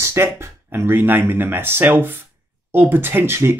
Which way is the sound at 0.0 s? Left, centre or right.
Right.